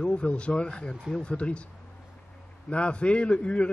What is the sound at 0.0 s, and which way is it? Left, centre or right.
Speech, left.